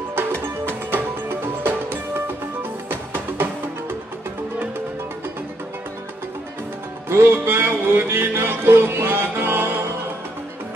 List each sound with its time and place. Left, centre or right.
0.9 s music: right
3.4 s music: right
7.1 s music: right